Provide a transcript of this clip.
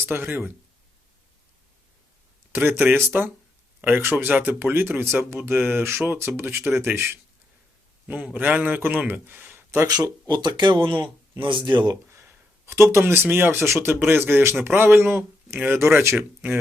Гривень. 3300, а якщо взяти по літру, це буде що? Це буде 4000. Ну, реальна економія. Так що, отаке воно у нас діло. Хто б там не сміявся, що ти бризгаєш неправильно. До речі,